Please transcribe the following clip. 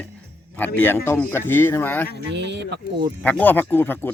ผัดเหลียงต้มกะทิใช่ไหม อันนี้ผักกูด ผักกัวผักกูดผักกูด